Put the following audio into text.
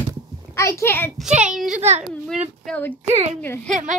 I can't change that. I'm gonna feel good. I'm gonna hit my